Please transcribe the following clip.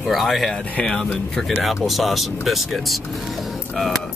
Or I had ham and freaking applesauce and biscuits.